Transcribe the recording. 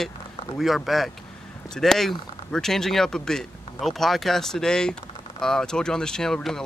But we are back. Today, we're changing it up a bit. No podcast today. I told you on this channel we're doing a